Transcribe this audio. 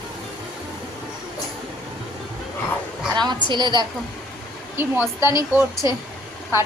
আর আমার ছেলে দেখো কি মস্তানি করছে।